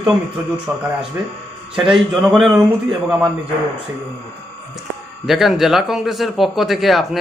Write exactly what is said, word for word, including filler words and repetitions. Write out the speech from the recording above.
মিত্রজোট সরকারে আসবে, সেটাই জনগণের অনুমতি এবং আমার নিজেরও সেই অনুভূতি। দেখেন, জেলা কংগ্রেসের পক্ষ থেকে আপনি।